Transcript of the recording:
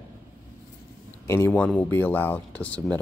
Anyone will be allowed to submit.